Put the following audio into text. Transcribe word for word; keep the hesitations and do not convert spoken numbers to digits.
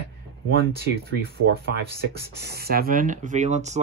One, two, three, four, five, six, seven valence